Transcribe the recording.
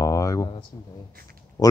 아이고. 나갔습니다. 예.